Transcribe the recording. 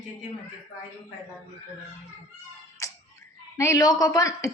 ते म्हणते पाय दुखायला लागले थोडं. नाही, लोक पण.